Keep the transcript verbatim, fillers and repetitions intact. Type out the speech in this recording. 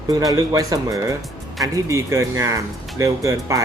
พึงระลึกไว้เสมอ อันที่ดีเกินงาม เร็วเกินไป